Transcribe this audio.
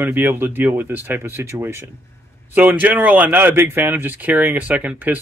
Going to be able to deal with this type of situation. So in general, I'm not a big fan of just carrying a second pistol.